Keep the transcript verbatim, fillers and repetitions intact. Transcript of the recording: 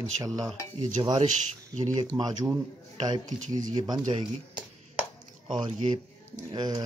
इंशाल्लाह ये जवारिश यानी एक माजून टाइप की चीज़ ये बन जाएगी और ये।